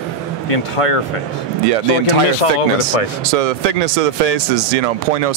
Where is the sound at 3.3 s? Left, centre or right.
Right.